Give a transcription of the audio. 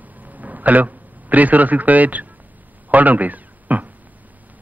Hello, 30658, hold on please.